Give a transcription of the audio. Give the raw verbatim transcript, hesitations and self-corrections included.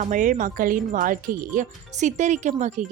தமிழ் மக்களின் வாழ்க்கையை சித்தரிக்கும் வகையில்.